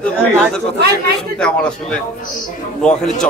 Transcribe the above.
ওদের কথা শুনতে শুনতে আমার আসলে নোয়াখালী।